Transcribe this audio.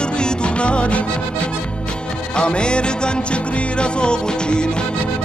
Ritornare America non ci crede so cucino.